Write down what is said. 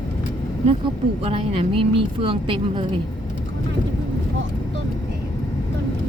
แล้วเขาปลูกอะไรนะมีเฟืองเต็มเลย เขาน่าจะเพิ่งเพาะต้นต้น